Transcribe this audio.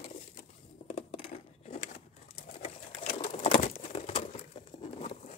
(no speech)